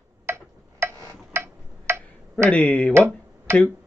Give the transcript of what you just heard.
Ready, 1, 2,